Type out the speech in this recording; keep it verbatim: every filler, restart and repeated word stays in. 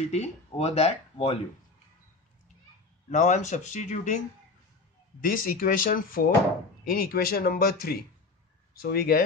Over that volume. Now I am substituting this equation four in equation number three. So we get.